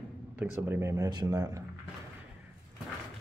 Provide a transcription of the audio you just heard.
I think somebody may mention that.